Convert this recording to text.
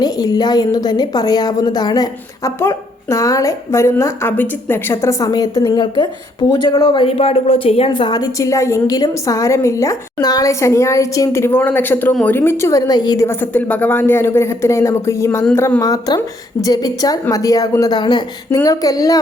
ഇല്ല എന്ന് തന്നെ പറയാവുന്നതാണ്. അപ്പോൾ നാളെ വരുന്ന അഭിജിത്ത് നക്ഷത്ര സമയത്ത് നിങ്ങൾക്ക് പൂജകളോ വഴിപാടുകളോ ചെയ്യാൻ സാധിച്ചില്ല എങ്കിലും സാരമില്ല. നാളെ ശനിയാഴ്ചയും തിരുവോണ നക്ഷത്രവും ഒരുമിച്ച് വരുന്ന ഈ ദിവസത്തിൽ ഭഗവാന്റെ അനുഗ്രഹത്തിനായി നമുക്ക് ഈ മന്ത്രം മാത്രം ജപിച്ചാൽ മതിയാകുന്നതാണ്. നിങ്ങൾക്കെല്ലാവർക്കും.